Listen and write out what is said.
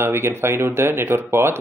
We can find out the network path.